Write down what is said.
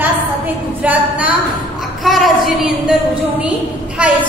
સાથે ગુજરાતના આખા રાજ્યની અંદર ઉજવણી થાય.